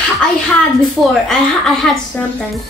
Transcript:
I had before. I had sometimes.